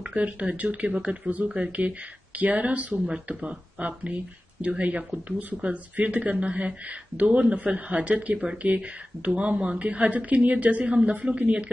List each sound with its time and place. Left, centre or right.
0.1 s a man's voice: right
1.7 s a man's voice: right